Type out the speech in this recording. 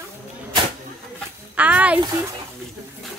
Ay, sí.